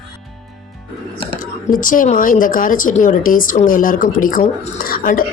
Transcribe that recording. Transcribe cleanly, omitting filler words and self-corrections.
நிச்சயமாக இந்த கார சட்னியோட டேஸ்ட் உங்கள் எல்லாருக்கும் பிடிக்கும். அண்ட்.